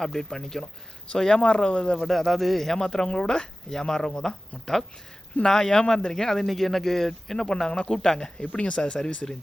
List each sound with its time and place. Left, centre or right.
0.0 s speech: centre
2.0 s speech: centre; by 9.2 s left